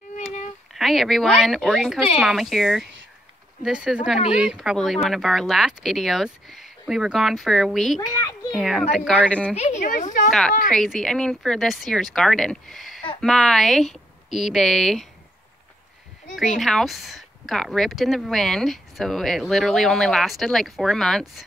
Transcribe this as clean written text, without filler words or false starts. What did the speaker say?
Hi everyone, Oregon Coast Mama here. This is going to be probably one of our last videos. We were gone for a week and the garden got crazy. I mean, for this year's garden. My eBay greenhouse got ripped in the wind, so it literally only lasted like 4 months.